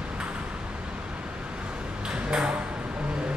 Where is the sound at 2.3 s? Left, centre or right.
Right.